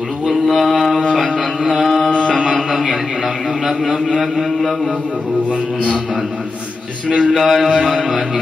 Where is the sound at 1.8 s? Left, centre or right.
Centre.